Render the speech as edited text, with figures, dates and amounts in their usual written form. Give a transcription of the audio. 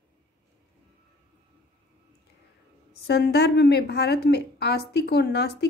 संदर्भ में भारत में आस्तिक और नास्तिक।